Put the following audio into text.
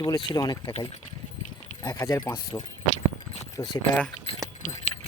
বলেছিল অনেক টাকাই, 1500। তো সেটা।